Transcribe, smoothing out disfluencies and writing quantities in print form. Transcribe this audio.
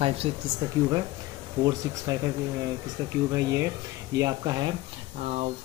5 6 किसका क्यूब है, 4 6 5 5 किसका क्यूब है, ये आपका है।